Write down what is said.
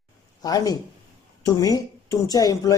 आणि तुम्ही तुमच्या एम्प्लॉई.